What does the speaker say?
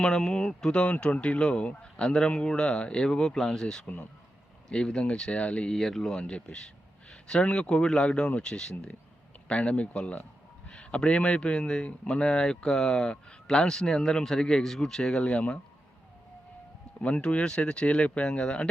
మనము 2020లో అందరం కూడా ఏవేవో ప్లాన్స్ చేసుకున్నాం, ఏ విధంగా చేయాలి ఈ ఇయర్లో అని చెప్పేసి. సడన్గా కోవిడ్ లాక్డౌన్ వచ్చేసింది పాండమిక్ వల్ల. అప్పుడు ఏమైపోయింది, మన యొక్క ప్లాన్స్ని అందరం సరిగ్గా ఎగ్జిక్యూట్ చేయగలిగామా? 1-2 ఇయర్స్ అయితే చేయలేకపోయాం కదా. అంటే.